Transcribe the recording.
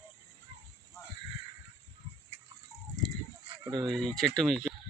ఇప్పుడు ఈ చెట్టు మీకు.